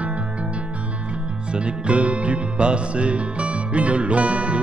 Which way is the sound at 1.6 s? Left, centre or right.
Right.